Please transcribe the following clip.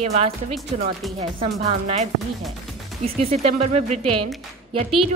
वास्तविक चुनौती है, संभावनाएं भी हैं। इसके सितंबर में ब्रिटेन या टी।